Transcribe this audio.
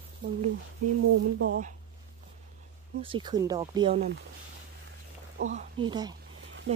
เบิ่งดู มีหมู่มันบ่ มันสิขึ้นดอกเดียวนั่น อ๋อ นี่ได้